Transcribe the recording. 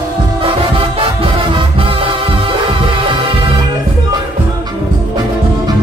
(no speech)